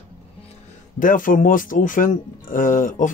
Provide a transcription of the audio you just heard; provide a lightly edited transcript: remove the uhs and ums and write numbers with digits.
Therefore, most often